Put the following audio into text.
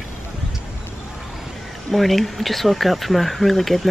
Morning. I just woke up from a really good